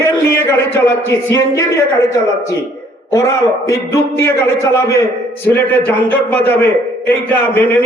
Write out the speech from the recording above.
তেল নিয়ে গাড়ি চালাচ্ছি, সিএনজি নিয়ে গাড়ি চালাচ্ছি, ওরা বিদ্যুৎ নিয়ে গাড়ি চালাবে, সিলেটে যানজট বাজাবে, এইটা মেনে।